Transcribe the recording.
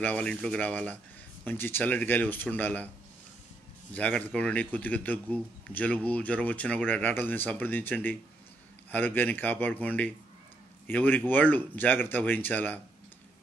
రావాలి, ఇంట్లోకి రావాలా, మంచి చల్లటి గాలి వస్తుండాలా. జాగ్రత్తగా ఉండండి. కొద్దిగా దగ్గు, జలుబు, జ్వరం వచ్చినా కూడా డాక్టర్ని సంప్రదించండి. ఆరోగ్యాన్ని కాపాడుకోండి. ఎవరికి వాళ్ళు జాగ్రత్త వహించాలా.